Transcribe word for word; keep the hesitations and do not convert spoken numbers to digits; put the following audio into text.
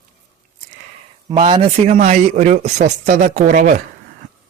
മാനസികമായി ഒരു സ്വസ്ഥത കുറവ്.